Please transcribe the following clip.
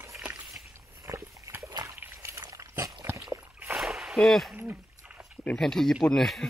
เฮ้ย เป็นแผนที่ญี่ปุ่นเลย